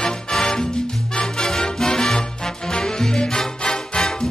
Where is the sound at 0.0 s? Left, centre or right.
Centre.